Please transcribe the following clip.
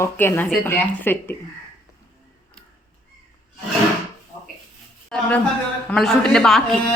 Okay, എന്നാൽ set. നമ്മൾ ഷൂട്ടിന്റെ ബാക്കി.